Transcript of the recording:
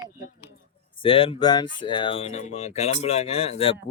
சரி ஃப்ரெண்ட்ஸ், நம்ம கிளம்பலாங்க. இதை.